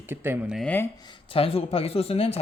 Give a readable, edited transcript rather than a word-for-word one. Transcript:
있기 때문에 자연수 곱하기 소수는.